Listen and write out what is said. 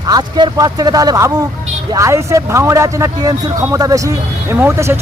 আজকের পর থেকে তাহলে ভাবুক যে আইএসএফ ভাঙড়ে আছে না টিএমসির ক্ষমতা বেশি। এই মুহূর্তে সেই।